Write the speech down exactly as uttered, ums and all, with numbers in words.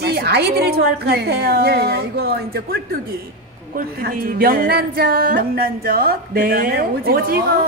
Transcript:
아이들이 좋아할 것 예, 같아요. 예, 예. 이거 이제 꼴뚜기. 꼴뚜기, 아주, 명란젓. 예. 명란젓. 네, 그다음에 오징어. 오징어.